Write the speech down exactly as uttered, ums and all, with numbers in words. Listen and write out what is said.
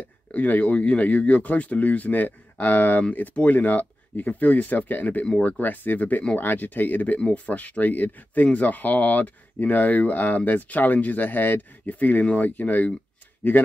You know, or, you know, you're, you're close to losing it. Um, it's boiling up. You can feel yourself getting a bit more aggressive, a bit more agitated, a bit more frustrated. Things are hard, you know, um, there's challenges ahead. You're feeling like, you know, you're gonna